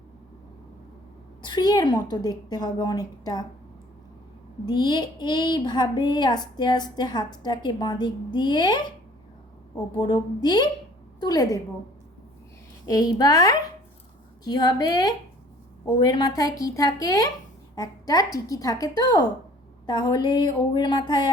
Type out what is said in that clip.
Three এর মতো দেখতে হবে অনেকটা। দিয়ে এইভাবে আস্তে আস্তে হাতটাকে বাঁদিক দিয়ে ওপর অবধি তুলে দেব। এইবার কি হবে? ওয়ের মাথায় কি থাকে? একটা টিকি থাকে তো, তাহলে ওয়ের মাথায়।